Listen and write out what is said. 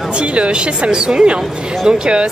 Tactile chez Samsung. Donc.